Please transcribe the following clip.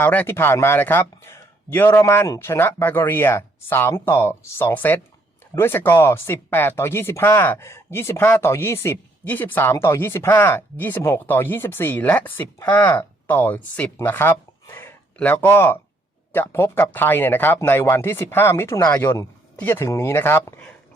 แรกที่ผ่านมานะครับ เยอรมันชนะบัลแกเรีย 3-2 เซต ด้วยสกอร์ 18-25 25-20 23-25 26-24 และ 15-10 นะครับ แล้วก็จะพบกับไทยเนี่ยนะครับในวันที่ 15 มิถุนายนที่จะถึงนี้นะครับ